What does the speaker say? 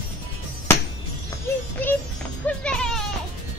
Hip, hip, hooray!